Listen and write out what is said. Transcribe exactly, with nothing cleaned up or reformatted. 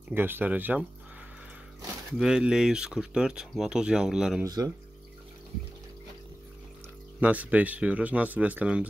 göstereceğim. Ve L yüz kırk dört vatoz yavrularımızı nasıl besliyoruz, nasıl beslememiz